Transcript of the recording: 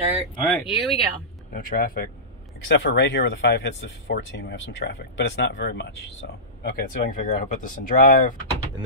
All right. Here we go. No traffic. Except for right here where the 5 hits the 14, we have some traffic, but it's not very much, so. Okay, let's see if I can figure out how to put this in drive. And